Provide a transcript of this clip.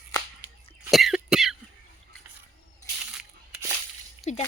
তুই।